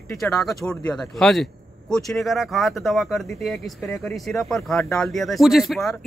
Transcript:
मिट्टी चढ़ा कर छोड़ दिया था। हाँ जी। कुछ नहीं करा, खाद दवा कर दी थी, एक स्प्रे करी सिरप और खाद डाल दिया था कुछ।